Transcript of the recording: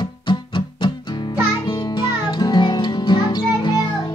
Tiny Dublin up the hill.